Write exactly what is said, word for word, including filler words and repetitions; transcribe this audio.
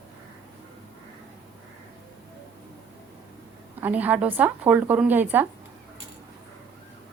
आणि हा डोसा फोल्ड करून घ्यायचा.